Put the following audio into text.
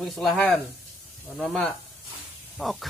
Sekolahan. Lawan mama. Oh,